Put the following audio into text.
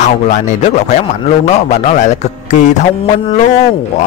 Wow, loài này rất là khỏe mạnh luôn đó, và nó lại là cực kỳ thông minh luôn.